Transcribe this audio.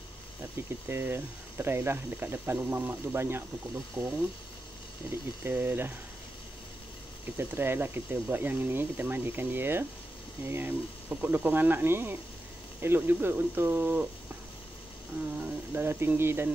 Tapi kita try lah, dekat depan rumah mak tu banyak pokok dokong. Jadi kita try lah, kita buat yang ini, kita mandikan dia. Pokok dokong anak ni elok juga untuk darah tinggi dan.